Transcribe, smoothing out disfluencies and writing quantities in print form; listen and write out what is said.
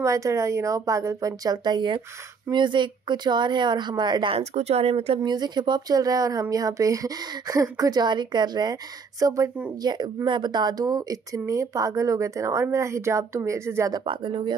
हमारा थोड़ा पागलपन चलता ही है। म्यूज़िक कुछ और है और हमारा डांस कुछ और है, मतलब music hip hop चल रहा है और हम यहाँ पे कुछ और ही कर रहे हैं। सो बट ये मैं बता दूँ, इतने पागल हो गए थे ना, और मेरा हिजाब तो मेरे से ज़्यादा पागल हो गया।